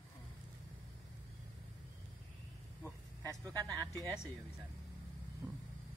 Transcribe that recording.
Wah, Facebook kan ADS ya bisa.